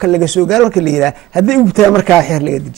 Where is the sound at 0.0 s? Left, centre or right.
Centre.